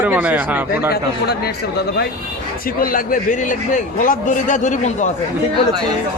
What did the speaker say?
মানে হ্যাঁ, product আছে। এত প্রোডাক্ট নিয়ে এসছে দাদা ভাই, শিকল লাগবে, বেরি লাগবে, গোলাপ দড়ি দেওয়া দড়ি পর্যন্ত আছে। ঠিক বলেছি।